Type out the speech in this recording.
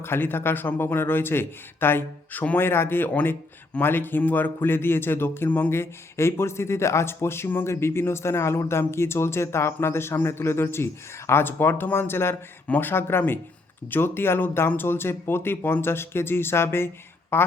খালি থাকার সম্ভাবনা রয়েছে। তাই সময়ের আগে অনেক মালিক হিমঘর খুলে দিয়েছে দক্ষিণবঙ্গে। এই পরিস্থিতিতে আজ পশ্চিমবঙ্গের বিভিন্ন স্থানে আলুর দাম কী চলছে তা আপনাদের সামনে তুলে ধরছি। আজ বর্ধমান জেলার মশাগ্রামে জ্যোতি আলুর দাম চলছে প্রতি 50 কেজি হিসাবে।